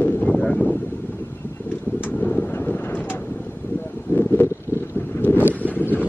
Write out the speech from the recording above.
Yeah.